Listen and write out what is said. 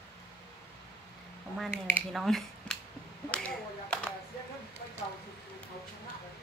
ປະມານນີ້ແຫຼະພີ່ນ້ອງ.